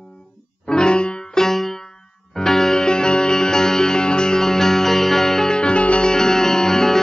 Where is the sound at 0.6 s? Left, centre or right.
Left.